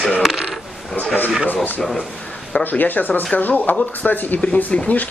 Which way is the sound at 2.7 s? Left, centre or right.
Left.